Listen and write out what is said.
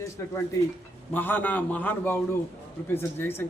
చేసినటువంటి మహానుభావుడు ప్రొఫెసర్ జయశంకర్.